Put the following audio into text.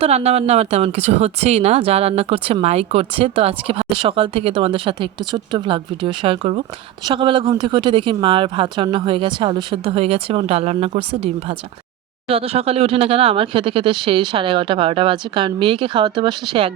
তো রান্নাবান্না আমার তেমন কিছু হচ্ছেই না, যা রান্না করছে মাই করছে। তো আজকে সকাল থেকে তোমাদের সাথে একটু ছোট্ট vlog video share করব। তো সকালবেলা ঘুম থেকে উঠে দেখি মার ভাত রান্না হয়ে গেছে, আলু সেদ্ধ হয়ে গেছে এবং ডাল রান্না করছে, ডিম ভাজা। যত সকালে উঠে না কেন আমার খেতে খেতে সেই 11:30 12টা বাজে, কারণ মেয়েকে খাওয়াতে বসলে সে এক